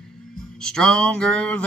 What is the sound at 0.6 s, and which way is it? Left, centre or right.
Mantra, centre.